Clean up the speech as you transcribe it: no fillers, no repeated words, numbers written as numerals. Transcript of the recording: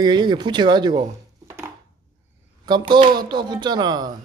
여기 붙여가지고. 그럼 또 붙잖아.